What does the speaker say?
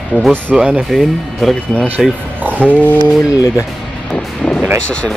وبصوا أنا فين، لدرجة ان أنا شايف كل ده. العشش اللي.